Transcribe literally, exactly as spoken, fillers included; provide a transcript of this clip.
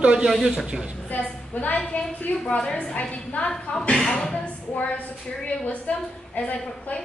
알지 하기로 작정하였습니다. It says, "When I came to you, brothers, I did not come with eloquence or superior wisdom as I proclaimed.